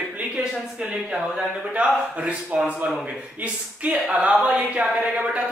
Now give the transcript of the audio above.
रेप्लिकेशंस के लिए क्या हो जाएंगे बेटा, रिस्पॉन्सिबल होंगे। इसके अलावा ये क्या करेगा बेटा?